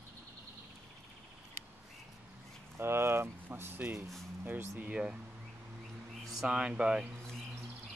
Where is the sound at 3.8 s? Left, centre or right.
Right.